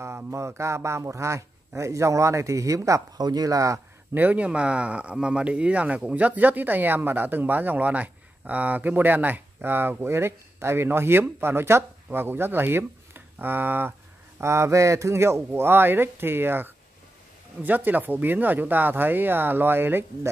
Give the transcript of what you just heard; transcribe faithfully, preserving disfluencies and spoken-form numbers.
em ca ba một hai. Đấy, dòng loa này thì hiếm gặp, hầu như là nếu như mà mà mà để ý rằng là cũng rất rất ít anh em mà đã từng bán dòng loa này, à, cái model này à, của Eric, tại vì nó hiếm và nó chất và cũng rất là hiếm. À, à, về thương hiệu của Eric thì rất là phổ biến rồi, chúng ta thấy à, loa Eric.